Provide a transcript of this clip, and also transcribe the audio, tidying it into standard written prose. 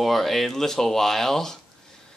For a little while.